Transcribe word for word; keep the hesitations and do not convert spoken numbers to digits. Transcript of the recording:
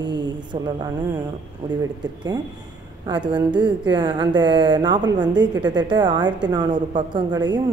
சொல்லலான்னு முடிவெடுத்திருக்கேன். அது வந்து அந்த நாவல் வந்து கிட்டத்தட்ட ஆயிரத்தி நானூறு பக்கங்களையும்.